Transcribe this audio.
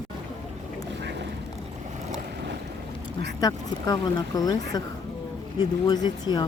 Ось так цікаво на колесах відвозять.